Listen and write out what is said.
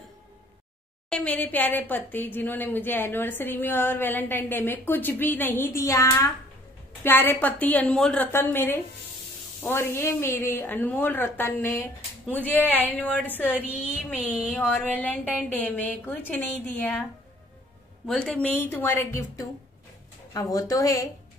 मेरे प्यारे पति जिन्होंने मुझे एनिवर्सरी में और वैलेंटाइन डे में कुछ भी नहीं दिया, प्यारे पति अनमोल रतन मेरे, और ये मेरे अनमोल रतन ने मुझे एनिवर्सरी में और वैलेंटाइन डे में कुछ नहीं दिया। बोलते मैं ही तुम्हारा गिफ्ट हूँ। हाँ वो तो है।